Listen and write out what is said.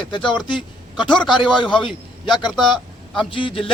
त्याच्यावरती कठोर कार्यवाही व्हावी याकरता आमची जिल्ह्या.